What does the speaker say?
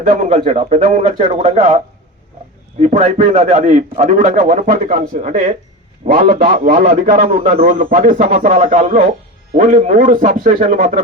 పెద్ద మునగల్చేడు. ఆ పెద్ద మునగల్చేడు కూడా ఇప్పుడు అయిపోయింది. అది కూడా వనపర్తి కాన్స్టిట్యూన్సీ. అంటే వాళ్ళ అధికారంలో ఉన్న రోజులు 10 సంవత్సరాల కాలంలో ఓన్లీ 3 సబ్ స్టేషన్లు మాత్రమే.